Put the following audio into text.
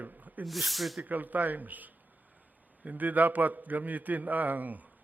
In these critical times, hindi dapat gamitin ang